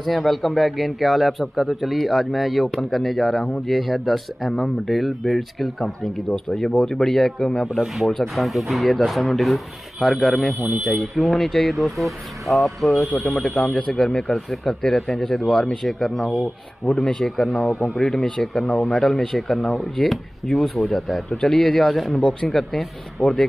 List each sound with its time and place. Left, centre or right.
0.0 s a man's voice: centre
7.6 s speech: centre
10.6 s speech: right
11.0 s a man's voice: centre
13.8 s a man's voice: centre
15.4 s a man's voice: centre
15.8 s speech: centre
16.9 s a man's voice: centre